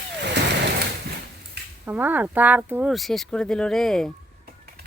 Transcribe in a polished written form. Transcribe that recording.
আমার তার তুর শেষ করে দিল রে।